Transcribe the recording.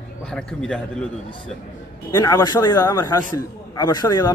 Waxaana ka mid ah hadalladoodii sida. In cabashadayda amar xaasil cabashadayda.